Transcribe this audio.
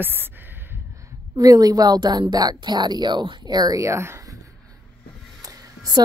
This really well done back patio area. So.